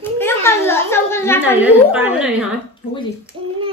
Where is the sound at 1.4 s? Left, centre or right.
Centre.